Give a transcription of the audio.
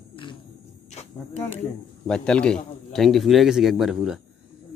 বাইতালকে ঠ্যাংটি ফুরে গেছে একবারে পুরা।